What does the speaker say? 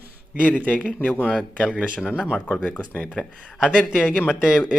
ಈ ರೀತಿಯಾಗಿ ನೀವು ಕ್ಯಾಲ್ಕುಲೇಷನನ್ನು ಮಾಡ್ಕೊಳ್ಬೇಕು ಸ್ನೇಹಿತರೆ. ಅದೇ ರೀತಿಯಾಗಿ ಮತ್ತೆ.